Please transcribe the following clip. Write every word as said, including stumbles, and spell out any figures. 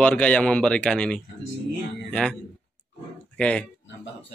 Keluarga yang memberikan ini. Ya. Oke.